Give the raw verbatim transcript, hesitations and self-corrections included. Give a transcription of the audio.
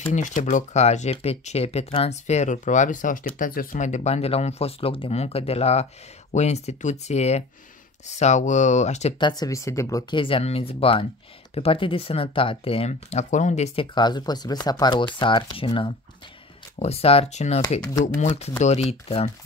Fi niște blocaje pe ce? Pe transferuri. Probabil s-au așteptat o sumă de bani de la un fost loc de muncă, de la o instituție sau uh, așteptați să vi se deblocheze anumiți bani. Pe partea de sănătate, acolo unde este cazul, posibil să apară o sarcină. O sarcină pe, do, mult dorită.